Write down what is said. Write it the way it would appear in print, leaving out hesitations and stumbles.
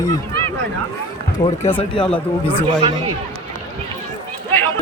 थोडक्यासाठी आला तो भिजवायला.